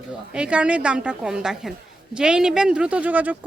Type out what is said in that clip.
এই কারণেই দামটা কম। দেখেন, যেই নেবেন দ্রুত যোগাযোগ।